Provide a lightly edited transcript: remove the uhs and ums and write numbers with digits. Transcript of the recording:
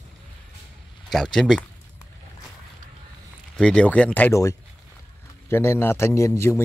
Chào chiến binh. Vì điều kiện thay đổi cho nên thanh niên Dương Minh.